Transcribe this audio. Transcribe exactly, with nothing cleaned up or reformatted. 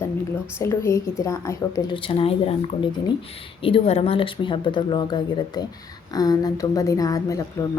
Tanvi vlogs. ಎಲ್ಲರೂ ಹೇಗಿದ್ದೀರಾ? I hope ಎಲ್ಲರೂ ಚೆನ್ನಾಗಿದ್ದೀರಾ ಅಂದ್ಕೊಂಡಿದ್ದೀನಿ. ಇದು ವರಮಹಾಲಕ್ಷ್ಮಿ ಹಬ್ಬದ ವ್ಲಾಗ್ ಆಗಿರುತ್ತೆ. ನಾನು ತುಂಬ ದಿನ ಆದಮೇಲೆ ಅಪ್ಲೋಡ್.